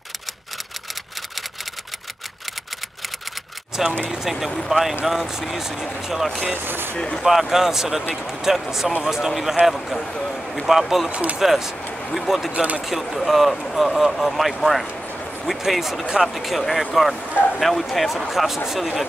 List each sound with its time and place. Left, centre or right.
3.7 s speech: centre
6.5 s speech: right
7.0 s speech: centre
7.2 s speech: centre
9.9 s speech: centre
10.7 s speech: centre
11.1 s speech: right
11.3 s speech: centre
12.5 s speech: right
13.1 s speech: centre
16.3 s speech: centre